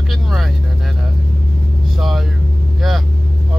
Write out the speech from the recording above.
Raining, innit? So, yeah, I